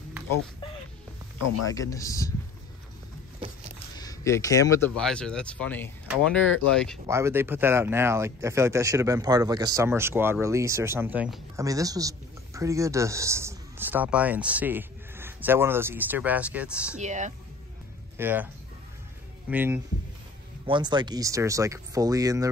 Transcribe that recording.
Oh my goodness. Yeah, Cam with the visor, that's funny. I wonder, like, why would they put that out now? Like, I feel like that should have been part of like a Summer Squad release or something. I mean, this was pretty good to stop by and see. Is that one of those Easter baskets? Yeah. Yeah. I mean, once like Easter's like fully in the